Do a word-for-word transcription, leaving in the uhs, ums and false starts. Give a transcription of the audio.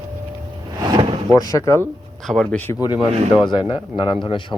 বর্ষাকাল খাবার বেশি পরিমাণ দেওয়া যায় না, নানান ধরনের।